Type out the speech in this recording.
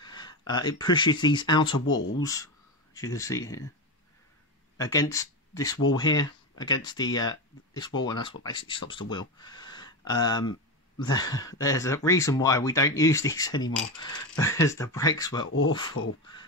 It pushes these outer walls, as you can see here, against this wall here, against the this wall, and that's what basically stops the wheel. There's a reason why we don't use these anymore, because the brakes were awful.